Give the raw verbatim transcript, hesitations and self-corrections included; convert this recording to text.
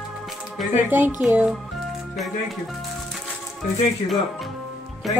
Say Say thank you. Thank you. Say thank you. Say thank you, look. Thank